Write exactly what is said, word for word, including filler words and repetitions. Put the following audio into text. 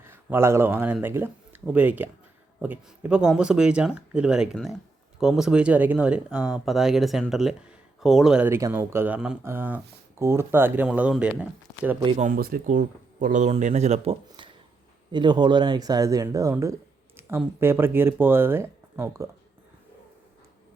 വളകളോ അങ്ങനെ എന്തെങ്കിലും ഉപയോഗിക്കാം. ഓക്കെ, ഇപ്പോൾ കോമ്പസ് ഉപയോഗിച്ചാണ് ഇതിൽ വരയ്ക്കുന്നത്. കോമ്പസ് ഉപയോഗിച്ച് വരയ്ക്കുന്നവർ പതാകയുടെ സെൻറ്ററിൽ ഹോൾ വരാതിരിക്കാൻ നോക്കുക. കാരണം കൂർത്ത അഗ്രമുള്ളതുകൊണ്ട് തന്നെ ചിലപ്പോൾ ഈ കോമ്പസിൽ കൂർപ്പുള്ളത് കൊണ്ട് തന്നെ ചിലപ്പോൾ ഇതിൽ ഹോൾ വരാനായിട്ട് സാധ്യതയുണ്ട്. അതുകൊണ്ട് പേപ്പർ കീറിപ്പോകാതെ നോക്കുക.